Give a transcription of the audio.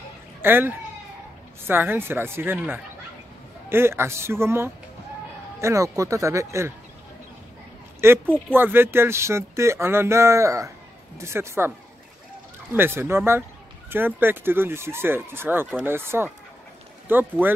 Elle, sa reine, c'est la sirène là. Et assurément, elle est en contact avec elle. Et pourquoi veut-elle chanter en l'honneur de cette femme? Mais c'est normal. Tu as un père qui te donne du succès, tu seras reconnaissant. Donc pour elle,